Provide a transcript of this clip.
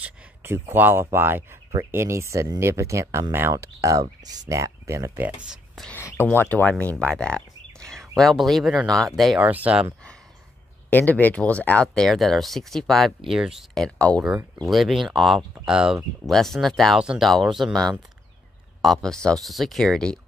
to qualify for any significant amount of SNAP benefits. And what do I mean by that? Well, believe it or not, they are some individuals out there that are 65 years and older, living off of less than $1,000 a month off of Social Security.